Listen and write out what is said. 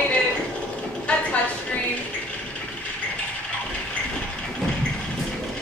A touchscreen.